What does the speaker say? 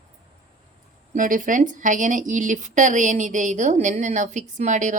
ನೋಡಿ ಫ್ರೆಂಡ್ಸ್, ಹಾಗೇನೆ ಈ ಲಿಫ್ಟರ್ ಏನಿದೆ, ಇದು ನಿನ್ನೆ ನಾವು ಫಿಕ್ಸ್ ಮಾಡಿರೋ.